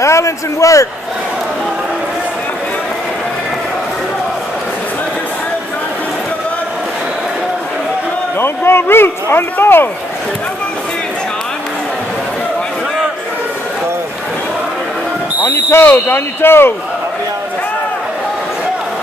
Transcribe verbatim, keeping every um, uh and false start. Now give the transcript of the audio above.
Balance and work. Don't grow roots on the ball. On your toes, on your toes.